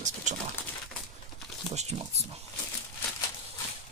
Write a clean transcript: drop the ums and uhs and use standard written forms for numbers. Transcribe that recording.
Zabezpieczona dość mocno.